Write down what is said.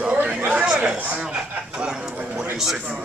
Out there, you're actually going through what you said you.